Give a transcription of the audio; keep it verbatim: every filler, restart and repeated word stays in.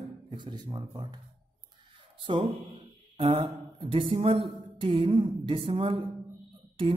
Hexadecimal part. So uh, decimal tin, decimal tin.